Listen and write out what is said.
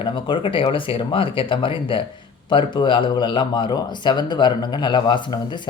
நம்ம கொழுக்கட்டை எவ்வளோ செய்கிறோமோ அதுக்கேற்ற மாதிரி இந்த பருப்பு அளவுகளெல்லாம் மாறும். செவந்து வரணுங்க, நல்லா வாசனை வந்து.